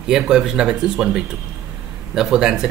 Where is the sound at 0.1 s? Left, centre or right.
Centre.